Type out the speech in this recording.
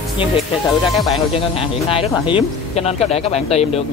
Nhưng thiệt sự ra các bạn, đồ chơi ngân hà hiện nay rất là hiếm, cho nên để các bạn tìm được.